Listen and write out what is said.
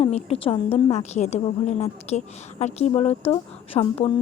আমি একটু চন্দন মাখিয়ে দেবো ভোলেনাথকে। আর কি বলতো, সম্পূর্ণ।